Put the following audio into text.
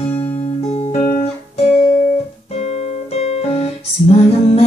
Så mange.